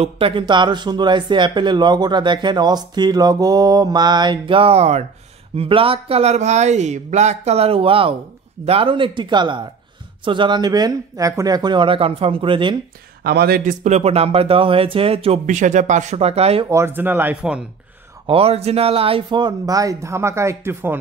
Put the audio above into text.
লুকটা কিন্তু আরো সুন্দর আছে। অ্যাপেলের লগোটা দেখেন, অস্থির logo, my god. Black colour ভাই, black colour, wow, দারুণ একটি কালার। সো যারা নেবেন এখনই এখনই অর্ডার কনফার্ম করে দিন। আমাদের ডিসপ্লের উপর নাম্বার দেওয়া হয়েছে। 24,500 টাকায় original iPhone, original iPhone ভাই, ধামাকা একটি ফোন।